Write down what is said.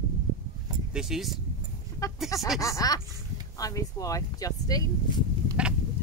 This is. I'm his wife, Justine.